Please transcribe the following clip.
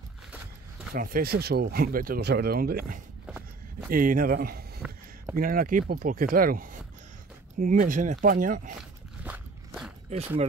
Franceses o vete a saber de dónde. Y nada, vienen aquí pues porque claro, un mes en España es un mes.